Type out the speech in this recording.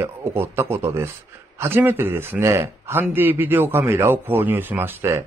起こったことです。初めてですね、ハンディビデオカメラを購入しまして、